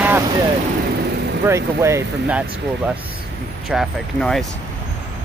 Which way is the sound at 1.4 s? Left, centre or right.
Centre.